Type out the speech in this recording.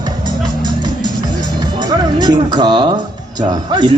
킹카. 자,